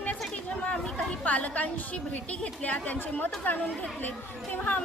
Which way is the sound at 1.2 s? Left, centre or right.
Left.